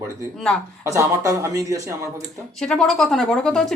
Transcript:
বাড়িতে। না। আচ্ছা, আমারটা আমি দিয়ে আসি, আমার ভাগেরটা। সেটা বড় কথা না, বড় কথা হচ্ছে।